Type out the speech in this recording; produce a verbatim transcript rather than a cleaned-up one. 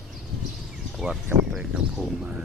វត្តចុងព្រែកក្នុងភូមិ។